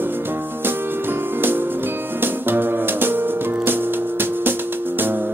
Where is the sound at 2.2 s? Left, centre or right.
Right.